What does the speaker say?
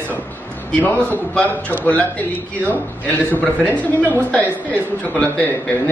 Y vamos a ocupar chocolate líquido, el de su preferencia. A mí me gusta este, es un chocolate que venden.